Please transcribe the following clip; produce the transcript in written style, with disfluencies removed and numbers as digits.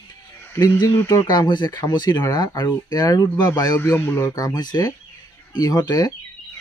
Cleansing ৰুটৰ কাম হৈছে খামুচি ধৰা আৰু এয়াৰ ৰুট বা বায়বীয় মূলৰ কাম হৈছে ইহঁতে।